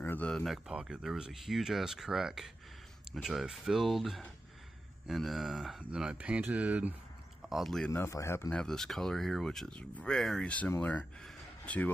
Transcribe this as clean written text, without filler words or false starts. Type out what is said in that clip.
Or the neck pocket. There was a huge ass crack, which I filled, and then I painted. Oddly enough, I happen to have this color here, which is very similar to